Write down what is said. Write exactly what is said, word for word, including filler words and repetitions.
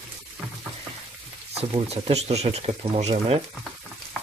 Cebulce też troszeczkę pomożemy.